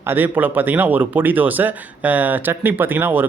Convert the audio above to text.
அதே போல் பார்த்தீங்கன்னா ஒரு பொடி தோசை, சட்னி பார்த்தீங்கன்னா ஒரு